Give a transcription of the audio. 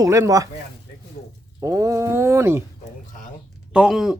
กเล่นบ่ แม่นเล็กลูก โอ้นี่ ตรงขาง ตรง